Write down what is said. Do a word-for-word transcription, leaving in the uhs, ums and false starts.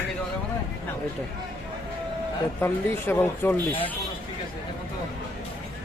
এটা তেতাল্লিশ এবং চল্লিশ।